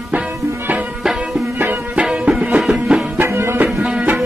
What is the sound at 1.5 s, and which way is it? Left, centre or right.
Music, right.